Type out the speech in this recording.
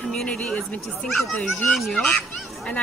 Community is 25 de Junho, and